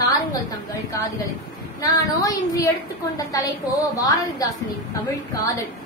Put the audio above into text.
தாருங்கள் தங்கள் காதுகளை. நானோ இன்று எடுத்துக்கொண்ட தலைப்போ பாரதிதாசனின் தமிழ் காதல்.